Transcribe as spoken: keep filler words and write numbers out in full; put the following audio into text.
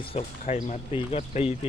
ศกใครมาตีก็ตีตี